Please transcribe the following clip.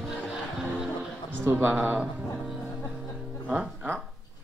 Og stod bare. Ja, ja.